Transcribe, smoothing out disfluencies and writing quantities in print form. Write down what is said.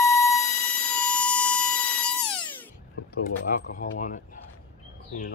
Put a little alcohol on it, clean it.